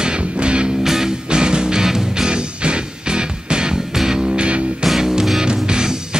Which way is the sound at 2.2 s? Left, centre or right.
Right.